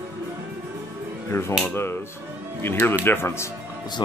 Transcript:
Here's one of those. You can hear the difference. Listen.